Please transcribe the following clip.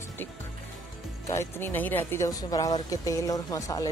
Stick का इतनी नहीं रहती जब उसमें बराबर के तेल और मसाले।